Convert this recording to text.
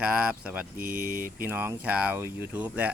ครับ สวัสดีพี่น้องชาว YouTube และ